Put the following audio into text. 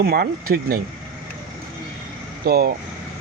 মান ঠিক নেই। তো।